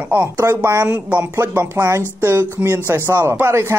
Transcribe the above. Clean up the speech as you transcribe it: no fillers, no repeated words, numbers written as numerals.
អស់ត្រូវបានបំផ្លិចបំផ្លាញស្ទើរគ្មានសេសសល់។ បរិក្ខា